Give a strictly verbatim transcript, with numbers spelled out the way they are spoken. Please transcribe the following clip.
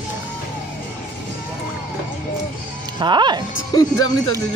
Hi. Definitely.